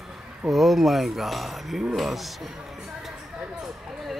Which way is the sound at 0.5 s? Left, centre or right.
Centre.